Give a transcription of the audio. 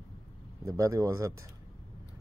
The battery was at